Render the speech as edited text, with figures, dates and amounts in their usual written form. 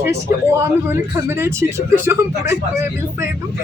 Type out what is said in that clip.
Keşke o anı böyle kameraya çekip de şu an buraya koyabilseydim.